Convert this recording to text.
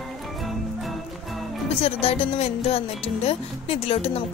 ഇപ്പോൾ ചെറുതായിട്ടൊന്ന് വെന്ത് വന്നിട്ടുണ്ട്. ഇനി ഇതിലോട്ട് നമുക്ക്